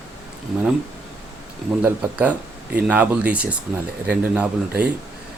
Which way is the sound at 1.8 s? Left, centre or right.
Centre.